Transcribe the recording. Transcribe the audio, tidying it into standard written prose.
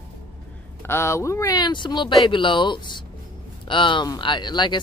We ran some little baby loads. Like I